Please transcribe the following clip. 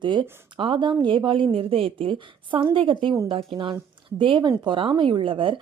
ஆதாம் ஏவாளின் இருதயத்தில் சந்தேகத்தை உண்டாக்கினான். தேவன் பொறாமையுள்ளவர்.